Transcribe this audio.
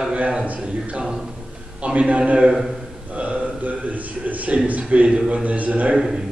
Reality, you can't. I mean, I know that it seems to be that when there's an opening.